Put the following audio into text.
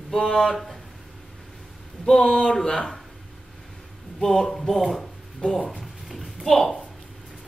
ボール、ボールはボール、ボール、ボール、ボール。